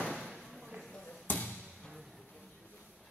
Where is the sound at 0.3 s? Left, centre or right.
Centre.